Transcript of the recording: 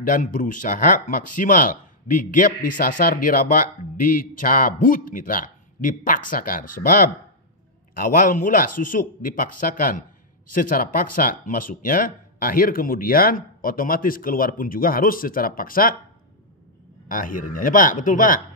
Dan berusaha maksimal. Di gap, disasar, diraba, dicabut mitra. Dipaksakan. Sebab awal mula susuk dipaksakan secara paksa masuknya, akhir kemudian otomatis keluar pun juga harus secara paksa akhirnya. Ya Pak, betul Pak?